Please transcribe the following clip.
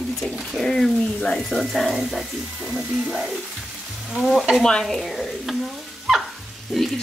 You be taking care of me. Like sometimes I just want to be like, pull my hair, you know? You can.